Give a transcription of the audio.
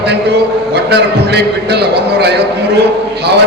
8, Vaddar Pundlik Vittala 153, Haveri.